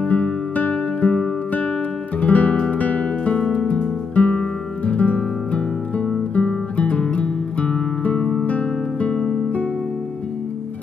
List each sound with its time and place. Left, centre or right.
0.1 s music: left
2.1 s music: left
3.3 s music: left